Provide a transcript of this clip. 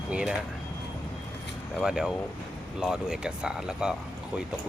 นี้นะฮะ แต่ว่าเดี๋ยวรอดูเอกสารแล้วก็คุยตก